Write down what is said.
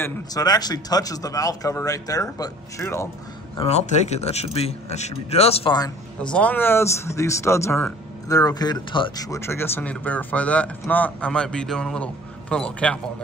So it actually touches the valve cover right there, but shoot, I'll take it. That should be just fine. As long as these studs aren't, they're okay to touch, which I guess I need to verify that. If not, I might be doing putting a little cap on there.